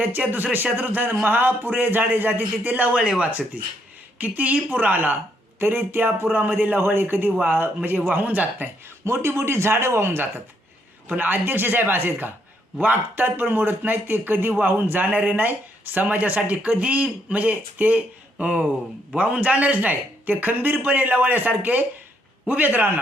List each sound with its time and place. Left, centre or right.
0.3 s speech: right
5.5 s speech: right
7.3 s speech: right
9.0 s speech: right
11.2 s speech: right